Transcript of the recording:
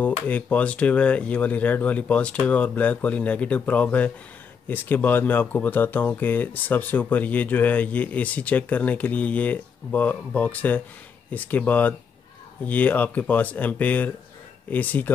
एक पॉजिटिव है, ये वाली रेड वाली पॉजिटिव है और ब्लैक वाली नेगेटिव प्रॉब है। इसके बाद मैं आपको बताता हूँ कि सबसे ऊपर ये जो है ये एसी चेक करने के लिए ये बॉक्स है। इसके बाद ये आपके पास एम्पेयर एसी का।